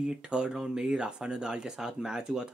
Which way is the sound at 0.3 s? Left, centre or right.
Centre.